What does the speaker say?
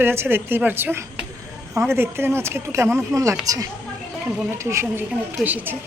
গেছে, দেখতেই পারছো। আমাকে দেখতে যেন আজকে একটু কেমন কেমন লাগছে। বোনের টিউশন যেখানে একটু এসেছি।